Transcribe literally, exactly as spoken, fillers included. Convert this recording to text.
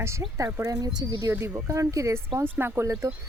আসে, তারপরে আমি হচ্ছে ভিডিও দিব। কারণ কি রেসপন্স না করলে তো।